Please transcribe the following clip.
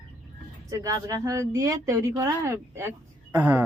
গাছ গাছালি দিয়ে তৈরি করা এক। হ্যাঁ।